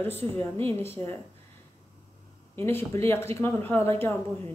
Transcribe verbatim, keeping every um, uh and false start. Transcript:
Receveur ني ينك ينك بلي يقليك ما تروحوا la gare.